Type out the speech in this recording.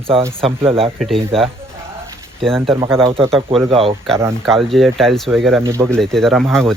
संपलेला फिटिंगचा. त्यानंतर माका जावचा होता कोलगाव, कारण काल जे टाईल्स वगैरे आम्ही बघले ते जरा महाग होते.